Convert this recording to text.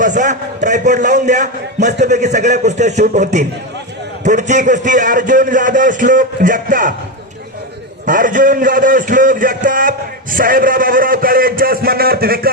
बसा, ट्रायपॉड लावून द्या, मस्तपैकी सगळ्या कुस्त्या शूट होतील. पुढची कुस्ती अर्जुन जाधव श्लोक जगताप, अर्जुन जाधव श्लोक जगताप, साहेबराव बाबूराव काळे यांच्या स्मरणार्थ विकास.